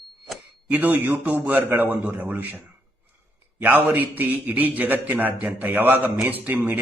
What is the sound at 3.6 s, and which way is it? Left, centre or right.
A man's voice, right.